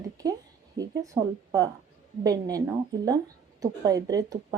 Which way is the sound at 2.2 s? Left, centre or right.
Centre.